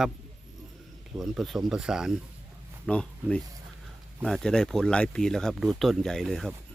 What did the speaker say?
สวนผสมผสาน เนาะนี่ น่าจะได้ผลหลายปีแล้วครับ ดูต้นใหญ่เลยครับ